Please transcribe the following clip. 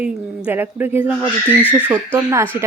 ব্যারাকপুরে খেয়েছিলাম কত, 370 না 80 টাকা।